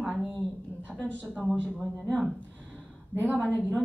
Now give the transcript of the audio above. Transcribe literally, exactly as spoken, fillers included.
많이 음, 답변 주셨던 것이 뭐였냐면 내가 만약 이런